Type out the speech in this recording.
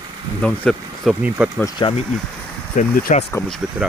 Nonsensownymi płatnościami i cenny czas komuś wytracić.